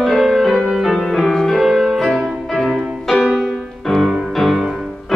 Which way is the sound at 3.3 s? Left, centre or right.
Centre.